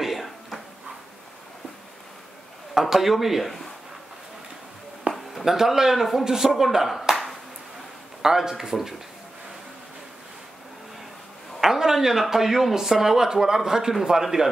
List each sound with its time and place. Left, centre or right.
0.0 s a sound: centre
2.7 s a man's voice: centre
5.1 s a sound: right
5.4 s a man's voice: centre
8.2 s a man's voice: centre
11.6 s a man's voice: centre